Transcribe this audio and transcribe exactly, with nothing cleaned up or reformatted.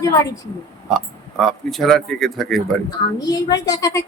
বাড়ি ছিল। আ- আপনি ছাড়া আর কে কে থাকে এই বাড়িতে? আমি এই বাড়িতে একা থাকি।